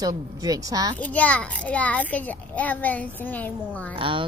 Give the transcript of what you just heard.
Drinks, huh? Yeah, I could have anything I want.